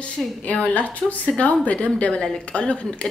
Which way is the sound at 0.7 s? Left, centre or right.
Left.